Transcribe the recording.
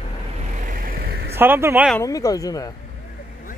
사람들 많이 안 옵니까 요즘에?